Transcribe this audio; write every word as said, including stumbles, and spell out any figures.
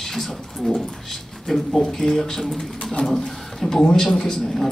施策を店舗契約者向け、あの店舗運営者向けですね。